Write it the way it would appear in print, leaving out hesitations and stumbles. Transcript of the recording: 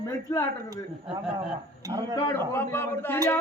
மெட்ல ஆட்டங்குது. முக்காடு போட்டு தெரியாம.